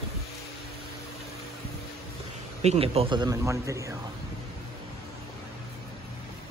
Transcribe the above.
We can get both of them in one video.